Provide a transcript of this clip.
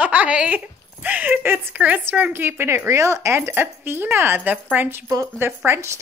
Hi, it's Chris from Keeping It Real and Athena, the French.